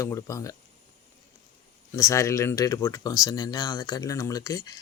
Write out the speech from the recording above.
கொடுப்பாங்க. இந்த சாரியில் ரெண்டு ரேட்டு போட்டிருப்பாங்க சொன்னேன்ல, அதை காட்டிலும் நம்மளுக்கு.